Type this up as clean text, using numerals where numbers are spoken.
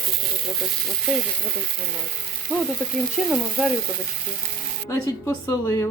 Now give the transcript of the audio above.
Оце вже треба знімати. Ну, от таким чином обжарюю кабачки. Значить, посолила.